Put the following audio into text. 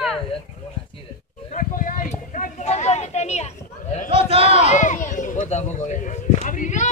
¿Cuántos años tenía? ¡Sosa! Vos tampoco bien.